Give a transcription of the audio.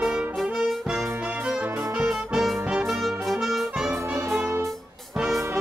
(no speech)